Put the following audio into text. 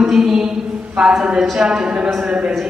Față de ceea ce trebuie să reprezinte.